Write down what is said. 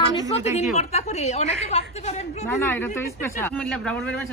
আমি প্রতিদিন ভর্তা করি, অনেকে ভাবতে পারেন। না না, এটা তো স্পেশাল। কুমিল্লা ব্রাহ্মণবাড়িয়া।